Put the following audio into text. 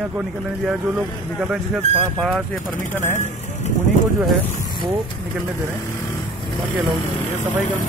को निकलने नहीं दिया। जो लोग निकल रहे हैं जिसके पास ये परमिशन है उन्हीं को जो है वो निकलने दे रहे हैं, बाकी अलाउ नहीं है। ये सफाई कर्मचारी।